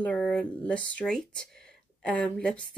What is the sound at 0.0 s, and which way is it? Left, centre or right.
Speech, centre.